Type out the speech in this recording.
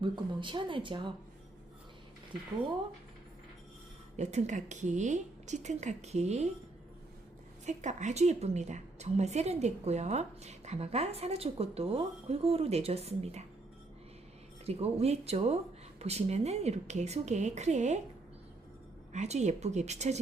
물구멍 시원하죠? 그리고 옅은 카키, 짙은 카키 색감 아주 예쁩니다. 정말 세련됐고요. 가마가 산호초꽃도 골고루 내줬습니다. 그리고 위에 쪽 보시면은 이렇게 속에 크랙 아주 예쁘게 비춰집니다.